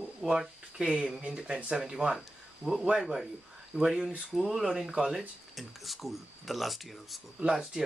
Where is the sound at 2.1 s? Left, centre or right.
Centre.